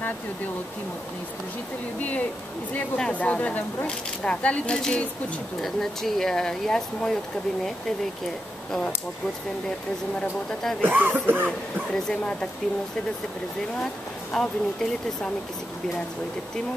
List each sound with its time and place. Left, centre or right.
3.0 s speech: centre
10.8 s speech: right
11.9 s speech: centre
14.3 s speech: centre